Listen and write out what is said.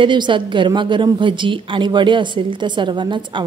त्या दिवसात गरमागरम भजी आणि वडे असेल तर सर्वांनाच आवडतात.